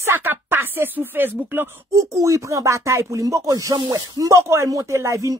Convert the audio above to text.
Sa k ap pase sou Facebook lan, ou kouri pran batay pou li. M poko janm wè, m poko wè l monte live vin.